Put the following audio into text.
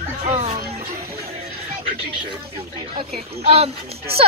Okay. So.